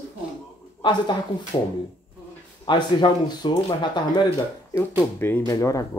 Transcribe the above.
Fome. Ah, você tava com fome. Aí você já almoçou, mas já tava merendando. Eu tô bem, melhor agora.